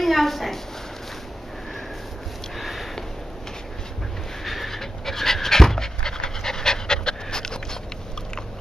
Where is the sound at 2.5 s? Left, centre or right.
Centre.